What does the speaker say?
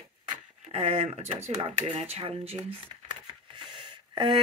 I do love doing her challenges.